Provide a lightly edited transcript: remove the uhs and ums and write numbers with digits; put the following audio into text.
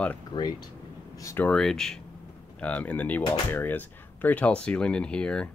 Lot of great storage in the knee wall areas. Very tall ceiling in here.